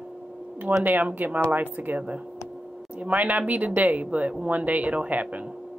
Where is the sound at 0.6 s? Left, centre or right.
Right.